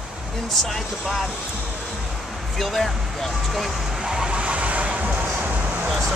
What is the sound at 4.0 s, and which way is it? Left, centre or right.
Vehicle, centre.